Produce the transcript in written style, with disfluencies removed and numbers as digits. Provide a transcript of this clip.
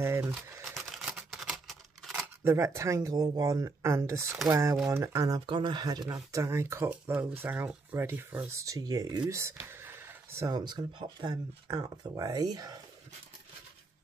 the rectangular one and a square one, and I've gone ahead and I've die cut those out ready for us to use. So I'm just going to pop them out of the way.